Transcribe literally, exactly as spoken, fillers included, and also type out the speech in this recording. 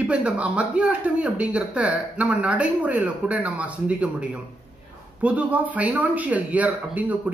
இப்போ இந்த மத்தியாஷ்டமி அப்படிங்கிறத நம்ம நடைமுறையில் கூட நம்ம சிந்திக்க முடியும். பொதுவாக ஃபைனான்சியல் இயர் அப்படிங்கக்கூடிய